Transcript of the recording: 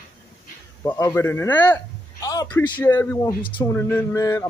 But other than that, I appreciate everyone who's tuning in, man.